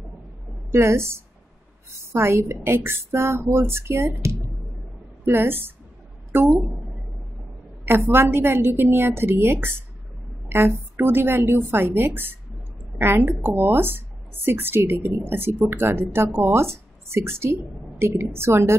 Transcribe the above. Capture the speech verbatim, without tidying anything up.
plus five x the whole square plus two, F one the value کنی آ؟ three x, F two the value five x and cos sixty degree. اسیں پٹ کر دتا cos sixty degree. So under.